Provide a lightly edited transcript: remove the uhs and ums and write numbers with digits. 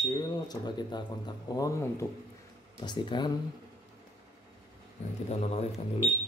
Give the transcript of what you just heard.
Coba kita kontak on untuk pastikan. Nah, kita nonaktifkan dulu.